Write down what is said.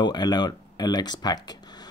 LX Pack.